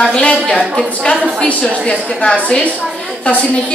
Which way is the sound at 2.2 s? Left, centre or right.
Left.